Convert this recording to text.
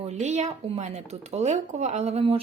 Олія у мене тут оливкова, але ви можете